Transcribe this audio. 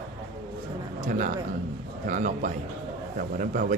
ชนะ ชนะน็อกไป แต่วันนั้นไป